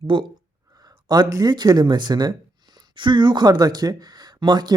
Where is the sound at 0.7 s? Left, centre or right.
Right.